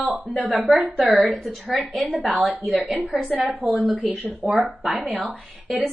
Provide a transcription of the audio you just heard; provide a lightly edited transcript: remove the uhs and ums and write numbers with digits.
November 3rd to turn in the ballot either in person at a polling location or by mail. It is